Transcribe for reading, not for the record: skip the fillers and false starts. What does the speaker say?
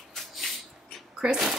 Crisp.